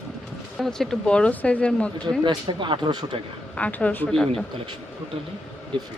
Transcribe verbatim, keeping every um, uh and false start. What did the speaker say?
এটা হচ্ছে একটু বড় সাইজের মধ্যে। এটার প্রাইস থাকবে আঠারোশো টাকা। খুবই আঠারোশো টাকা। Unique collection, totally different.